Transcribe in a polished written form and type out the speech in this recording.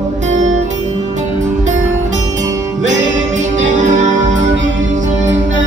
Lay me down easy.